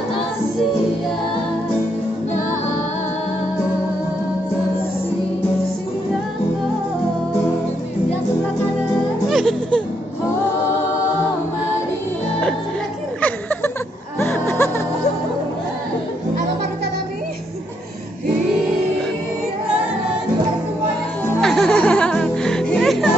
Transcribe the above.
Asia, na asi siako. Yang sebelah kanan. Ho Maria. Sebelah kiri. Apa panutan nami?